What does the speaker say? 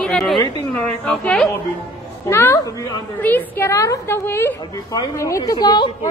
And we're waiting right now for the mobile. For Now, him to be under please get out of the way. I'll be filing I need to go.